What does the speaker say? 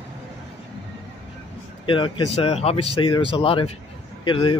You know, because obviously there was a lot of, you know, the